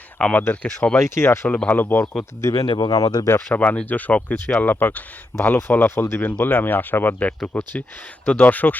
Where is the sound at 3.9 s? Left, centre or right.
Left.